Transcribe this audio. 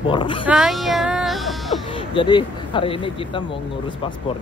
Ah iya. Jadi hari ini kita mau ngurus paspor.